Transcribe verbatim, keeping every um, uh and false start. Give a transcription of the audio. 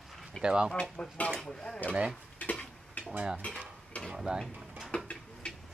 Kẹp không? Kẹp đấy. Mày à? Đấy.